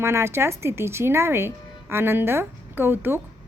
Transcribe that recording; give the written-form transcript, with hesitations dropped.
मनाच्या स्थितीची नावे: आनंद, कौतुक.